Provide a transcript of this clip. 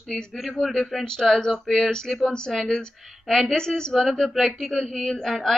These beautiful different styles of pair slip-on sandals, and this is one of the practical heel, and I